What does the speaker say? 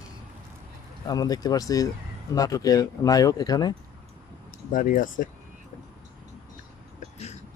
আমরা দেখতে পাচ্ছি নাটকের নায়ক এখানে দাঁড়িয়ে আছে।